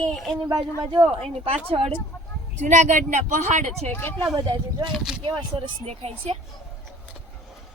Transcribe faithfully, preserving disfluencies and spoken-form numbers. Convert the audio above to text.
એની બાજુમાં જો, એની પાછળ જુનાગઢના પહાડ છે, કેટલા બધા છે. જો, અહીંથી કેવા સરસ દેખાય છે.